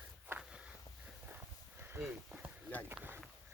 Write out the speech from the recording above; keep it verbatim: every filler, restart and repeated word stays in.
Ей, лялька.